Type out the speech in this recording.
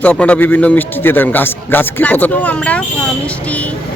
তো আপনারা বিভিন্ন মিষ্টি দিয়ে থাকেন, গাছকে কত? গাছকেও আমরা মিষ্টি।